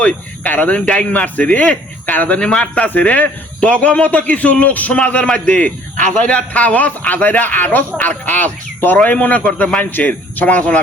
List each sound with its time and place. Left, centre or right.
0.0 s a man's voice: left
2.4 s speech: centre
2.8 s a man's voice: left